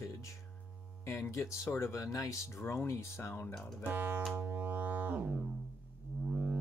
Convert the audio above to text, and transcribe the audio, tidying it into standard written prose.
And get sort of a nice droney sound out of it.